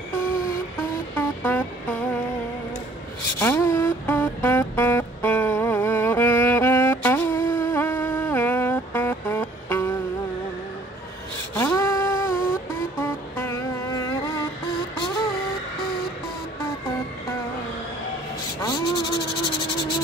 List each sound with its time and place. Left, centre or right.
1.1 s music: centre
3.3 s music: centre
11.5 s a sound: centre
13.0 s music: centre
18.6 s rub: centre